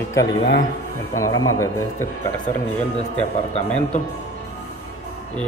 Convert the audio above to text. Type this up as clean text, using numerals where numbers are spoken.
Qué calidad el panorama desde este tercer nivel de este apartamento.